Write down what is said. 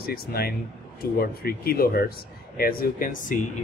692 or 3 kilohertz. As you can see,